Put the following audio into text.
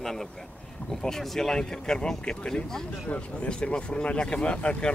Não posso meter lá em carvão, porque é pequenino. Deve ter uma fornalha a carvão.